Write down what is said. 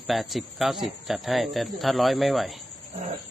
80 90 จัดให้ แต่ถ้า100ไม่ไหว